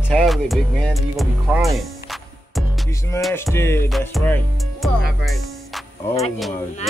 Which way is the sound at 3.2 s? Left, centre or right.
Centre.